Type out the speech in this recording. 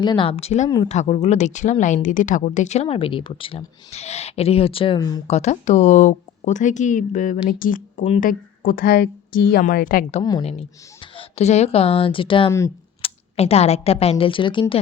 নামছিলাম, ঠাকুরগুলো দেখছিলাম, লাইন দিয়ে দিয়ে ঠাকুর দেখছিলাম আর বেরিয়ে পড়ছিলাম। এটাই হচ্ছে কথা। তো কোথায় কি মানে কি কোনটা কোথায় কি আমার এটা একদম মনে নেই। তো যাই হোক, যেটা এটা আর একটা প্যান্ডেল ছিল কিন্তু।